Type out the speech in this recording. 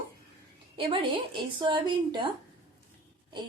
এবারে এই সয়াবিনটা এই